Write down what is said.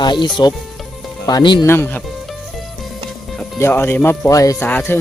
ลาอีสบ ปลานิ่นน้ำครับ ครับ เดี๋ยวเอาเดี๋ยวมาปล่อยสาเทิง